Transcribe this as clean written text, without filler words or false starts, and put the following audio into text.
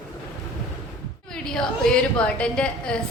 Video ഈ ഒരു ബർത്ത്ഡേന്റെ.